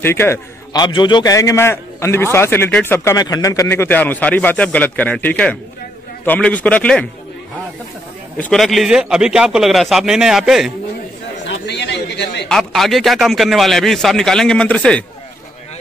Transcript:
ठीक है, आप जो जो कहेंगे मैं अंधविश्वास से रिलेटेड सबका मैं खंडन करने को तैयार हूँ। सारी बातें आप गलत करें, ठीक है। तो हम लोग इसको रख लें, इसको रख लीजिए। अभी क्या आपको लग रहा है सांप नहीं ना यहाँ पे? सांप नहीं है ना इनके घर में। आप आगे क्या काम करने वाले हैं? अभी सांप निकालेंगे मंत्र से?